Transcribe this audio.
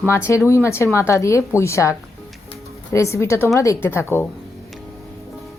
রুই মাছের মাথা দিয়ে পুঁই শাক। রেসিপিটা তোমরা দেখতে থাকো।